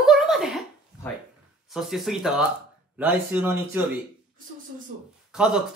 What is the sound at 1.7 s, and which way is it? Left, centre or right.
Speech, centre.